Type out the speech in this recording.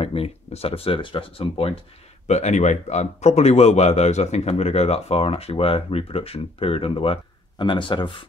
Make me a set of service dress at some point. But anyway, I probably will wear those. I think I'm going to go that far and actually wear reproduction period underwear. And then a set of